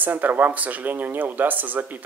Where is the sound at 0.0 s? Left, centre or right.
Right.